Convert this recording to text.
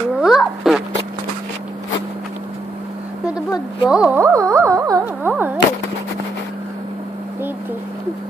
मैं तो बहुत बहुत थी।